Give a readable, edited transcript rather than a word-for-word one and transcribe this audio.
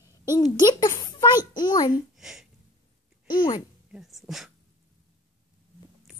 And get the fight on. On. Yes.